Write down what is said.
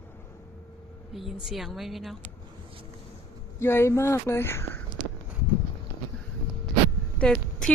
ได้ยินเสียงไหมพี่น้อง ใหญ่มากเลย แต่ที่